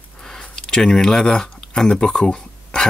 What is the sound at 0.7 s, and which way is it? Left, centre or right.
Speech, centre.